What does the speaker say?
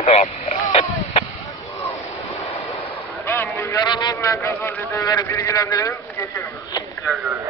Tamam. Tamam, bu yaralı olmayan kazazedeleri bilgilendirelim, geçelim. Diğer göreve.